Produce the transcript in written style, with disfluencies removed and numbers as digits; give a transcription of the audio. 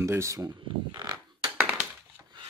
This one.